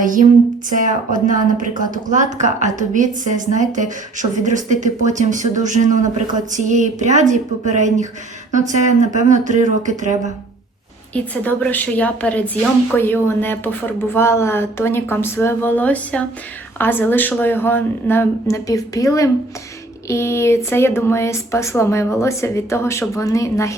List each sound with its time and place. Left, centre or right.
1.1 s speech: right
11.1 s a woman's voice: centre